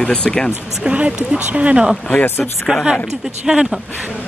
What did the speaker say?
Do this again. Subscribe to the channel. Oh yeah, subscribe. Subscribe to the channel.